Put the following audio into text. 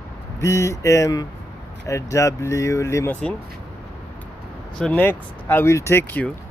BMW limousine. So next I will take you.